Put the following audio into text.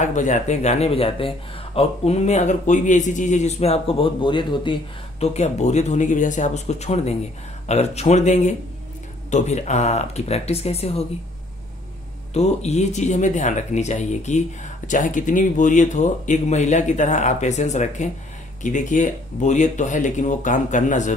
बजाते हैं, गाने बजाते हैं, और उनमें अगर कोई भी ऐसी चीज़ है जिसमें आपको बहुत बोरियत होती है, तो क्या बोरियत होने की वजह से आप उसको छोड़ देंगे? अगर छोड़ देंगे तो फिर आपकी प्रैक्टिस कैसे होगी? तो ये चीज़ हमें ध्यान रखनी चाहिए कि चाहे कितनी भी बोरियत हो, एक महिला की तरह आप पेशेंस रखें कि देखिए बोरियत तो है लेकिन वो काम करना जरूर।